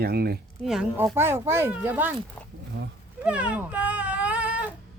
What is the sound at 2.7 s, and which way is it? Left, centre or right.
Speech, right.